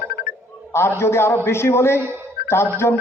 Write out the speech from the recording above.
আর যদি আরো বেশি বলি, চারজন।